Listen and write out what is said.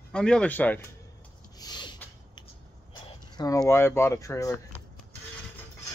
On the other side. I don't know why I bought a trailer.